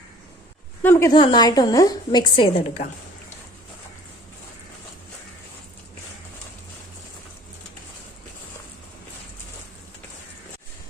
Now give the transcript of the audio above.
നമുക്കിത് നന്നായിട്ടൊന്ന് മിക്സ് ചെയ്തെടുക്കാം.